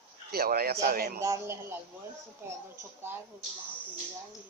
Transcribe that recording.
Sí, ahora ya sabemos. Agendarles el almuerzo para no chocar las actividades.